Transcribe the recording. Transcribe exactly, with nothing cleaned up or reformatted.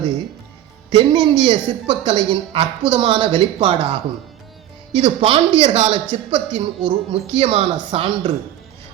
தென்னிந்திய சிற்பக்கலையின் அற்புதமான வெளிப்பாடாகும். இது பாண்டியர் கால சிற்பத்தின் ஒரு முக்கியமான சான்று.